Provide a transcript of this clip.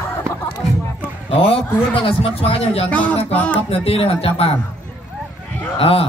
អូគួរដល់តែស្មិតស្វាញយ៉ាងតិចណាក៏10នាទីនេះចាប់បាន។ អើ។